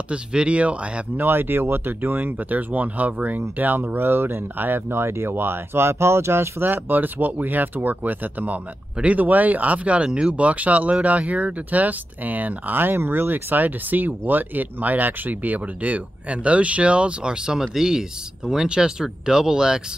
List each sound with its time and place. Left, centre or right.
0.1 s speech: centre
1.1 s speech: right; by 19.8 s centre